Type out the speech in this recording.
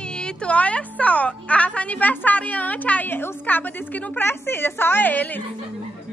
Olha só, as aniversariantes, aí os cabas dizem que não precisa, só eles.